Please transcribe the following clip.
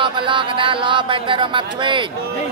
ប្រឡងកដាលល្អបែរទៅរម៉ាប់ឆ្វេង។